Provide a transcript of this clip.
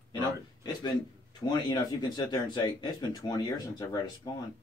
You know, it's been 20, you know, if you can sit there and say, it's been 20 years since I've read a Spawn.